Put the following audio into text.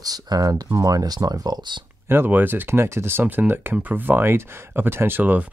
And minus 9 volts. In other words, it's connected to something that can provide a potential of